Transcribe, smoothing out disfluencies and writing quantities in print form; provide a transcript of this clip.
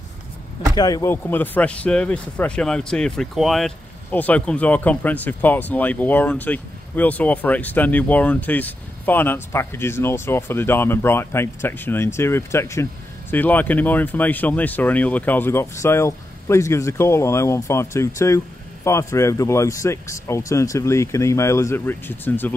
Okay, it will come with a fresh service, a fresh MOT if required. Also comes with our comprehensive parts and labour warranty. We also offer extended warranties, finance packages, and also offer the Diamondbrite paint protection and interior protection. So if you'd like any more information on this or any other cars we've got for sale, please give us a call on 01522 530006. Alternatively, you can email us at richardsonsofleeds.